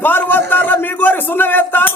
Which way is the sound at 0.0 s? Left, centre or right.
Left.